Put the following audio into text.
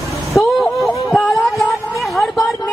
तो काराकाट में हर बार।